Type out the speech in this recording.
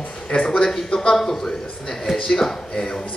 そこでキットカットというですね、滋賀のお店。